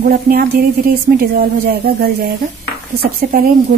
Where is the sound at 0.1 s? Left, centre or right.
Right.